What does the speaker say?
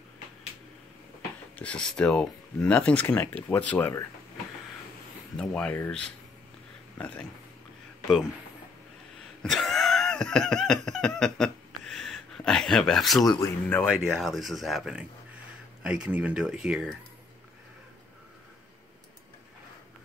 This is still, nothing's connected whatsoever. No wires, nothing. Boom. I have absolutely no idea how this is happening. I can even do it here.